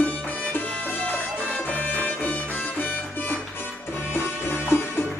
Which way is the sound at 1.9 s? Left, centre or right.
Left.